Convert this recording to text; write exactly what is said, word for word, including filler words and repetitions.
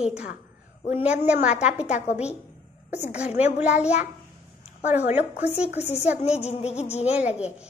था। उनने अपने माता पिता को भी उस घर में बुला लिया और वो लोग खुशी खुशी से अपनी जिंदगी जीने लगे।